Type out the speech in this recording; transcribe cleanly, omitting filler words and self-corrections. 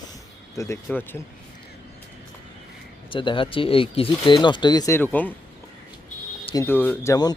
তো দেখতে পাচ্ছেন, আচ্ছা দেখাচ্ছি, এই কিছু ট্রে নষ্ট হয়ে গেছে এরকম, কিন্তু যেমন।